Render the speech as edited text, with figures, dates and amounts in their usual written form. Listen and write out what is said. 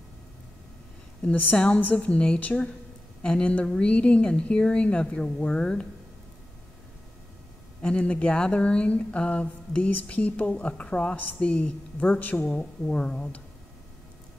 In the sounds of nature, and in the reading and hearing of your word, and in the gathering of these people across the virtual world.